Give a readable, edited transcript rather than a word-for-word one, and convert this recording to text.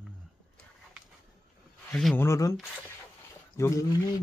선생님, 오늘은 여기.